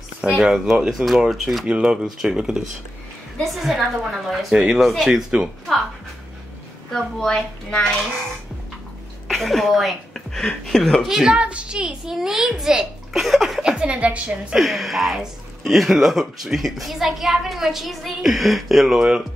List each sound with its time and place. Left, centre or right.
0.2 s speech: centre
1.7 s speech: centre
4.6 s speech: centre
7.2 s a woman's voice: centre
9.3 s speech: centre
11.1 s speech: centre
13.6 s a woman's voice: centre
14.5 s speech: centre